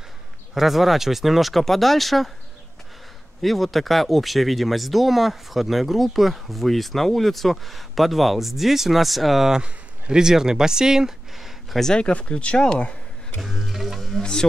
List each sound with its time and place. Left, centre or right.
0.6 s speech: centre
3.4 s speech: centre
9.6 s speech: centre
11.8 s speech: centre
12.1 s speech: left
13.4 s speech: centre